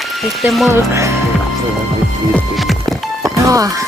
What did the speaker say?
Lite mörk. Ja.